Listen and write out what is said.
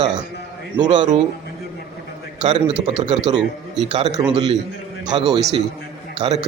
ನೂರಾರು ಕಾರ್ಯನಿರತ ಪತ್ರಕರ್ತರು ಈ ಕಾರ್ಯಕ್ರಮದಲ್ಲಿ ಭಾಗವಹಿಸಿ ಕಾರ್ಯಕ್ರಮ.